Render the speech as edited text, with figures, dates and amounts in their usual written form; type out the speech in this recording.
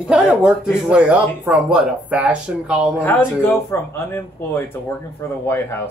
He kind of worked his way up from, what, a fashion column? How did he go from unemployed to working for the White House?